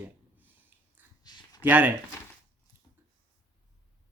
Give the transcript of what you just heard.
ત્યારે.